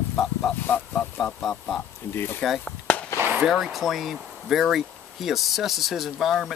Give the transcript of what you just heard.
Bop, bop, bop, bop, bop, bop, bop. Indeed. Okay? Very clean, very, he assesses his environment.